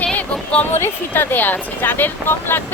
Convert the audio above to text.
এবং কোমরে ফিতা দেয়া আছে। যাদের কম লাগবে।